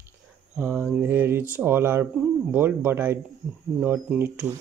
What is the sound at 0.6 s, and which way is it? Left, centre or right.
Speech, centre.